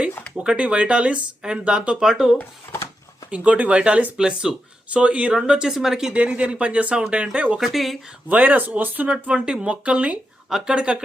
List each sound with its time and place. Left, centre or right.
0.5 s speech: right
2.0 s speech: centre
2.7 s a sound: left
3.2 s speech: right
4.2 s speech: centre
4.9 s speech: right
5.3 s speech: right
5.7 s speech: centre
6.1 s speech: right
7.6 s speech: centre
8.3 s speech: right
9.0 s speech: right